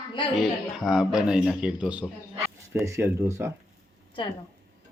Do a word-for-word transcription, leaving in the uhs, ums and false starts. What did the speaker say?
એક હા, બનાવી નાખી એક ઢોસો, સ્પેશિયલ ઢોસા. ચાલો.